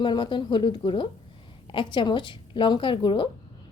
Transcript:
মতন হলুদ গুঁড়ো, 1 চামচ লঙ্কার গুঁড়ো।